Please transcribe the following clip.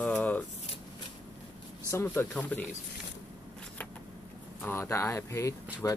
Some of the companies that I have paid to